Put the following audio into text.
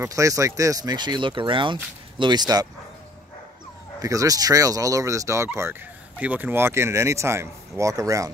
A place like this, make sure you look around. Louie, stop. Because there's trails all over this dog park. People can walk in at any time and walk around.